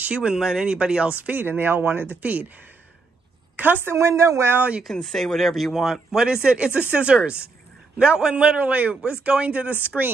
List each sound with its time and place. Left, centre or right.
0.0 s a man's voice: right
1.2 s speech: right
3.5 s a woman's voice: right
3.8 s a woman's voice: right
5.0 s speech: centre
6.2 s a man's voice: centre
9.7 s speech: right